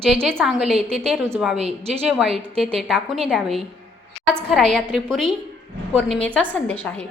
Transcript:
जे जे चांगले ते ते रुजवावे, जे जे वाईट ते ते टाकून द्यावे. हाच खरा या त्रिपुरी पौर्णिमेचा संदेश आहे.